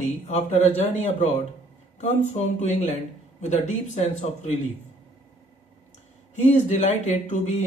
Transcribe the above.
After a journey abroad, comes home to England with a deep sense of relief. He is delighted to be